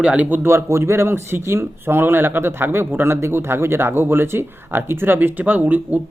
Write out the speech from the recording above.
আলিপুরদুয়ার, কোচবিহার এবং সিকিম সংলগ্ন এলাকাতে থাকবে, ভুটানের দিকেও থাকবে, যেটা আগেও বলেছি। আর কিছুটা বৃষ্টিপাত।